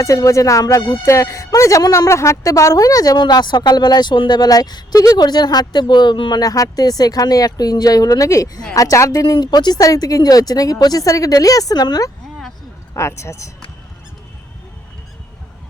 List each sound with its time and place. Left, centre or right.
0.0 s speech: left
9.8 s speech: left
13.0 s speech: left